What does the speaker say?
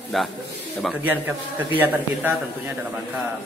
Dah, ya Bang. Kegiatan kita tentunya dalam rangka